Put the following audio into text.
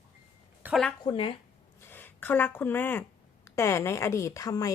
เขารักคุณนะ เขารักคุณมาก แต่ในอดีตทำไม